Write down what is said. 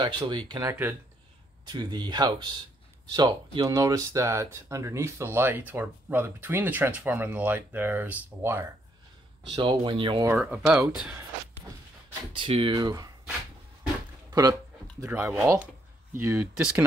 Actually connected to the house. So you'll notice that underneath the light, or rather between the transformer and the light, there's a wire. So when you're about to put up the drywall, you disconnect.